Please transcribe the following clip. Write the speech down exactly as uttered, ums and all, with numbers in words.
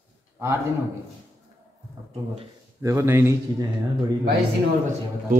आठ दिन हो गए अक्टूबर। देखो नई नई चीज़ें हैं यार बड़ी। बाईस दिन और बचे।